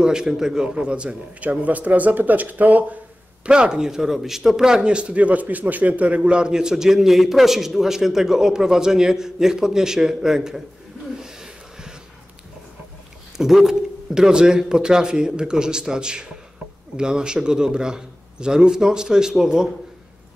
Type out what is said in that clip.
Ducha Świętego o prowadzenie. Chciałbym was teraz zapytać, kto pragnie to robić, kto pragnie studiować Pismo Święte regularnie, codziennie i prosić Ducha Świętego o prowadzenie, niech podniesie rękę. Bóg, drodzy, potrafi wykorzystać dla naszego dobra zarówno swoje słowo,